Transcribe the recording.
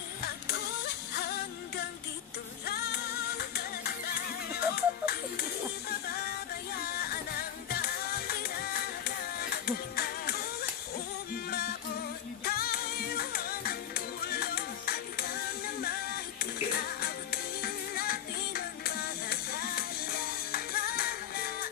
At kung hanggang dito lang talaga tayo, hindi pababayaan ang daang tinatahak. Kung umabot tayo hanggang dulo, kapit lang ng mahigpit, aabutin natin ang mga tala.